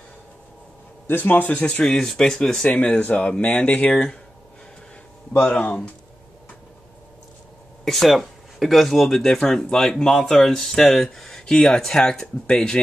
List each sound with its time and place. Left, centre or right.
1.0 s speech: left
1.6 s speech: centre
3.9 s speech: centre
5.4 s speech: left
7.8 s speech: centre